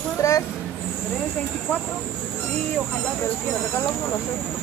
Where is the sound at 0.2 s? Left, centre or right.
Left.